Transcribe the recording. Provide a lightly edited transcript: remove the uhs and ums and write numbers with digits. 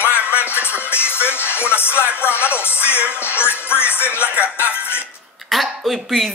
My man thinks we're beefing. When I slide round, I don't see him. Or he's breezing like an athlete. We breathe.